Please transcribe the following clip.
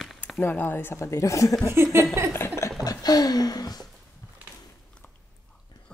No hablaba de Zapatero.